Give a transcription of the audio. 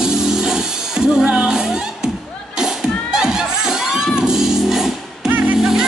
Two rounds.